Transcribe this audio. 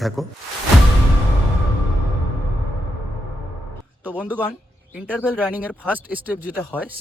থাকো। তো বন্ধুগণ, ইন্টারভেল রানিংয়ের ফার্স্ট স্টেপ যেটা হয়